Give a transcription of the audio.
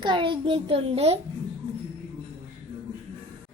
കഴിഞ്ഞിട്ടുണ്ട്.